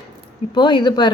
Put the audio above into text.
இப்போது இது.